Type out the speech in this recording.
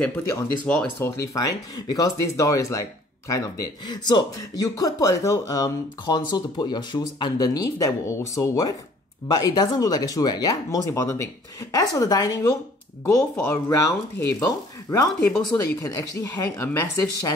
You can put it on this wall, it's totally fine because this door is like kind of dead. So you could put a little console to put your shoes underneath, that will also work. But it doesn't look like a shoe rack, yeah? Most important thing. As for the dining room, go for a round table. Round table so that you can actually hang a massive